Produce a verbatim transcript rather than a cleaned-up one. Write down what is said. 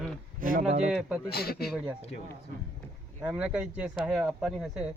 એમના જે પતિ છે તે કેવડિયા છે, એમને કઈ જે સહાય આપવાની હશે.